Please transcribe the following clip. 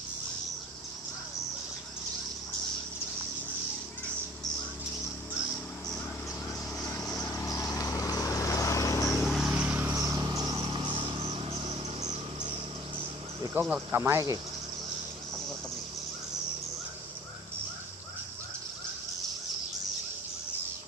Iko ngerekam ae ki. Aku ngerekam ni.